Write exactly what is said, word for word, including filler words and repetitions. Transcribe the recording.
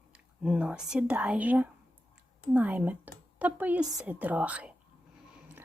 Ну, сідай же, наймиту, та поїси трохи.